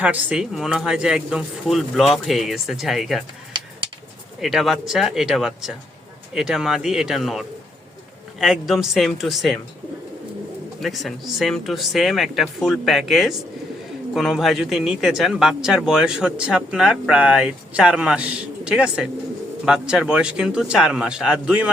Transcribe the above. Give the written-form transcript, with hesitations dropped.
ছাড়ছি, মনে হয় যে একদম ফুল ব্লক হয়ে গেছে জায়গা। এটা বাচ্চা, এটা বাচ্চা, এটা মাদি, এটা নর, একদম same to same. দেখছেন, same to same একটা ফুল প্যাকেজ। কোনো ভাই যদি নিতে চান, বাচ্চার বয়স হচ্ছে আপনার প্রায় 4 মাস, ঠিক আছে? বাচ্চার বয়স কিন্তু 4 মাস, আর 2 মাস।